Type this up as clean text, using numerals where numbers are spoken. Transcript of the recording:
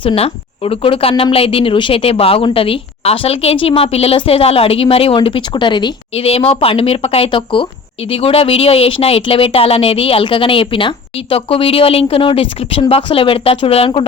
ఉడుకుడు కన్నంలో దీని రుచి అయితే బాగుంటది. అసలుకేంచి మా పిల్లలు వస్తే చాలు అడిగి మరీ వండిపించుకుంటారు ఇది. ఇదేమో పండు మిరపకాయ తొక్కు. ఇది కూడా వీడియో చేసినా ఎట్లా పెట్టాలనేది అల్కగానే చెప్పిన. ఈ తొక్కు వీడియో లింక్ను డిస్క్రిప్షన్ బాక్స్లో పెడతా, చూడాలనుకుంటే.